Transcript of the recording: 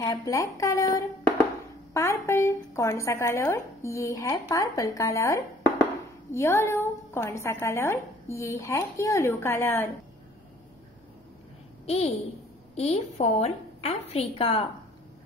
है black colour. Purple कौन सा कलर? ये है purple colour. Yellow कौन सा कलर? ये है yellow colour. A for Africa.